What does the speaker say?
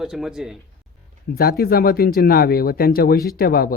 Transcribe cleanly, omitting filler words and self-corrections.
मजे जाती जमातींची नावे व त्यांच्या वैशिष्ट्याबाबत.